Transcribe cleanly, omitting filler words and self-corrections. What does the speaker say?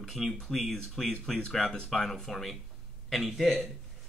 Can you please, please, please grab this vinyl for me? And he did.